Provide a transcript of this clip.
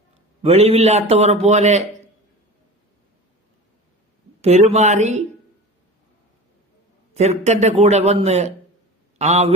വെളിവില്ലാത്തവർ പോലെ പെരുമാറി ചെറുക്കന്റെ കൂടെ വന്ന് ആ.